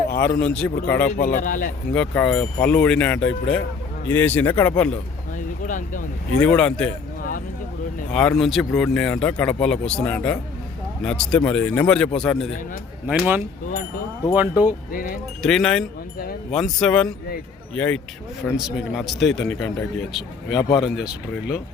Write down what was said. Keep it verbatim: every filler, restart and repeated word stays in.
ఆరు నుంచి ఇప్పుడు కడపల్ల. రాలే. ఇంకా క- పళ్ళు ఊడినాయంట ఇప్పుడే. ఇది వేసిందే కడపళ్ళు. ఆ, ఇది కూడా అంతే ఉంది. ఇది కూడా అంతే. ఆరు నుంచి ఇప్పుడు ఓడినాయి. ఆరు నుంచి ఇప్పుడు ఓడినాయంట, కడపళ్ళకు వస్తున్నాయంట. నచ్చితే మరి నెంబర్ చెప్పు సార్ నీది. Nine one two one two two one two three nine three nine one seven one seven eight. Eight. Friends, మీకు నచ్చితే ఇతన్ని కాంటాక్ట్ చేయొచ్చు. వ్యాపారం చేస్తుంటారు వీళ్ళు.